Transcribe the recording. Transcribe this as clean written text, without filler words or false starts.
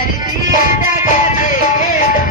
दीदा के देखे।